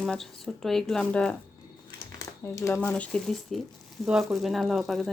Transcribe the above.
আমার ছোট্ট এগুলো আমরা এগুলো মানুষকে দিচ্ছি, দোয়া করবেন আল্লাহ পাক।